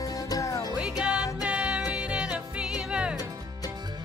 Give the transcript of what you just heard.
We got married in a fever.